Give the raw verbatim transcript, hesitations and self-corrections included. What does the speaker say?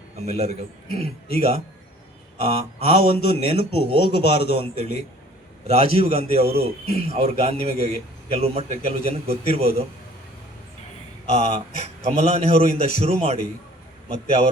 ನಮ್ಮೆಲ್ಲರಿಗೂ. ಈಗ ಆ ಆ ಒಂದು ನೆನಪು ಹೋಗಬಾರದು ಅಂತೇಳಿ ರಾಜೀವ್ ಗಾಂಧಿ ಅವರು, ಅವ್ರ ಗಾಂಧಿ ನಿಮಗೆ ಕೆಲವು ಮಟ್ಟ ಕೆಲವು ಜನಕ್ಕೆ ಗೊತ್ತಿರ್ಬೋದು, ಆ ಕಮಲಾ ನೆಹರು ಇಂದ ಶುರು ಮಾಡಿ ಮತ್ತೆ ಅವರ.